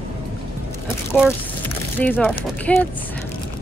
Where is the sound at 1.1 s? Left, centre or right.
Centre.